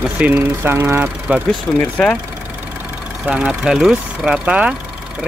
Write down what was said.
Mesin sangat bagus pemirsa, sangat halus, rata.